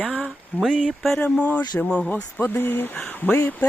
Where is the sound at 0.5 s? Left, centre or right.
Left.